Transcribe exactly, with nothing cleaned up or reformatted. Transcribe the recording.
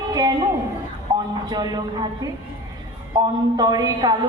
কেন অঞ্চল ঘাতে? অন্তরে কালো।